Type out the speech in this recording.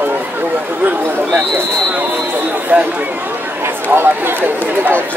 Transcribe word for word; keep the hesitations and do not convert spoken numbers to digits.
It, was, it really wasn't no matchup. You know what I mean? So he was back with him. All I could say was about.